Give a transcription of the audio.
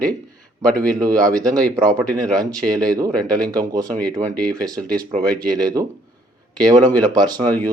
But వీళ్ళు ఆ విధంగా ఈ ప్రాపర్టీని రన్ చేయలేదు. రెంటల్ ఇన్కమ్ కోసం ఎటువంటి ఫెసిలిటీస్ ప్రొవైడ్ చేయలేదు. కేవలం వీళ్ళ పర్సనల్.